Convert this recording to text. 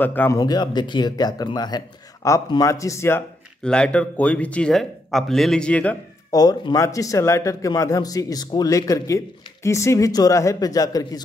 काम हो गया। अब देखिएगा क्या करना है। आप माचिस या लाइटर कोई भी चीज़ है आप ले लीजिएगा और माचिस या लाइटर के माध्यम से इसको लेकर के किसी भी चौराहे पे जाकर के।